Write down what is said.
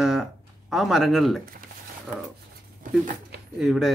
ആ മരങ്ങളിൽ ഇവിടെ.